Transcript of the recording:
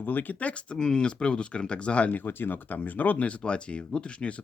Великий текст з приводу, скажімо так, загальних оцінок там міжнародної ситуації, внутрішньої.